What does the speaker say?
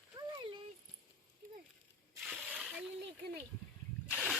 Halai le. Halai le kene.